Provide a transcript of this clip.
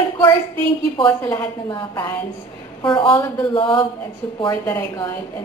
Of course, thank you po sa lahat ng mga fans for all of the love and support that I got. And